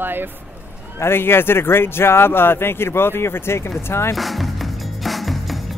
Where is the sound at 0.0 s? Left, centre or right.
Right.